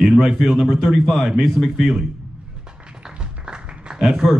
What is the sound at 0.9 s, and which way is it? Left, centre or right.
Speech, centre.